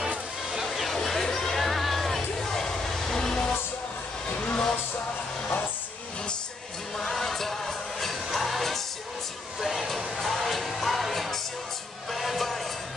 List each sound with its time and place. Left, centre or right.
0.7 s a sound: centre
0.9 s music: centre
4.3 s vehicle: left
7.0 s music: centre